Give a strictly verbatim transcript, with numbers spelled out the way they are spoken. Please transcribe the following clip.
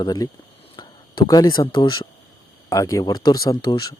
ತುಕಾಲಿ ಸಂತೋಷ್ ಹಾಗೆ ವರ್ತೂರ್ ಸಂತೋಷ್.